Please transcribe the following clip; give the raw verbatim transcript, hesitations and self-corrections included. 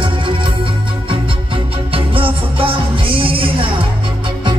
Enough about me now.